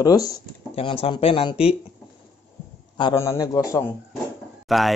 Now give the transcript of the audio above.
Terus jangan sampai nanti aronannya gosong.